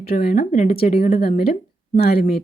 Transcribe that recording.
വേണം. രണ്ട് ചെടികൾ തമ്മിലും 4 മീറ്റർ.